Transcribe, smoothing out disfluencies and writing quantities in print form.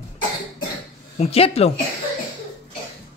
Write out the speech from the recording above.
Muốn chết luôn.